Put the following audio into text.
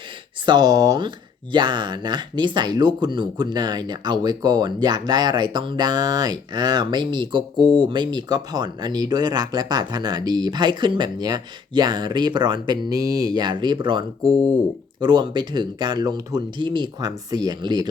2อย่านะนิสัยลูกคุณหนูคุณนายเนี่ยเอาไว้ก่อน อยากได้อะไรต้องได้ไม่มีก็กู้ ไม่มีก็ผ่อน อันนี้ด้วยรักและปรารถนาดีไพ่ขึ้นแบบนี้อย่ารีบร้อนเป็นหนี้อย่ารีบร้อนกู้ รวมไปถึงการลงทุนที่มีความเสี่ยงหลีก